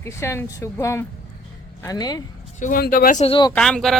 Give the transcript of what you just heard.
કિશન, શુભમ અને શુભમ તો બસ જો કામ કરાવ.